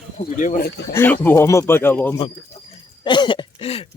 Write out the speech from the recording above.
Video बनायचं. Warm up बघा, warm up.